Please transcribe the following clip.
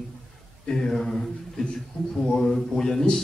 Et du coup, pour Yanis,